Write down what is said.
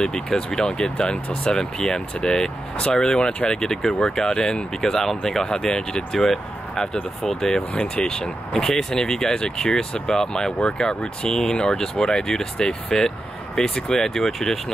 Because we don't get done until 7 p.m. today. So I really want to try to get a good workout in because I don't think I'll have the energy to do it after the full day of orientation. In case any of you guys are curious about my workout routine or just what I do to stay fit, basically I do a traditional